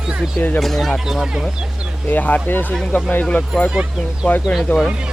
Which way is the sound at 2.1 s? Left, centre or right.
Left.